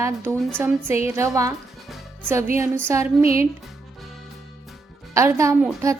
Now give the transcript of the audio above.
2 चमचे रवा, चवीनुसार मीठ, अर्धा मोठा.